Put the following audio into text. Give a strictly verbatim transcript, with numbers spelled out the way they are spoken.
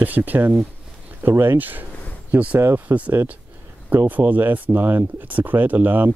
If you can arrange yourself with it, go for the S nine. It's a great alarm.